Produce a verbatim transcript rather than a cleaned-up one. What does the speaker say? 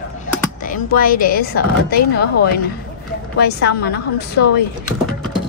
Tại em quay để sợ tí nữa hồi nè, quay xong mà nó không sôi.